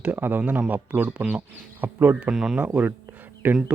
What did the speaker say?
அதை வந்து நம்ம அப்லோட் பண்ணோம். அப்லோட் பண்ணோன்னா ஒரு 10 to